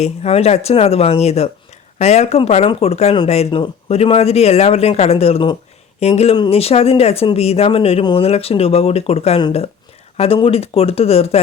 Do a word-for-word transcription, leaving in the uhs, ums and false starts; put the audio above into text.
അവന്റെ അച്ഛനത് വാങ്ങിയത്. അയാൾക്കും പണം കൊടുക്കാനുണ്ടായിരുന്നു. ഒരുമാതിരി എല്ലാവരുടെയും കടം തീർന്നു. എങ്കിലും നിഷാദിന്റെ അച്ഛൻ പീതാംബരന് ഒരു മൂന്ന് ലക്ഷം രൂപ കൂടി കൊടുക്കാനുണ്ട്. അതും കൂടി കൊടുത്തു തീർത്താൽ.